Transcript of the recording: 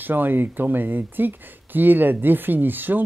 Champ électromagnétique qui est la définition.